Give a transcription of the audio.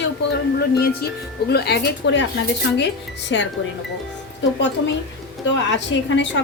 উপকরণগুলো নিয়েছি ওগুলো এক এক করে আপনাদের সঙ্গে শেয়ার করে নেব। তো প্রথমেই তো আছে এখানে সব।